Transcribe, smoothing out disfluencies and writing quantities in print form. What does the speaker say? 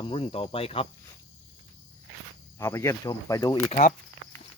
รุ่นต่อไปครับ พาไปเยี่ยมชมไปดูอีกครับ